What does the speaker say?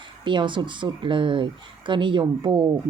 เปรี้ยวสุดๆเลย ก็นิยมปลูก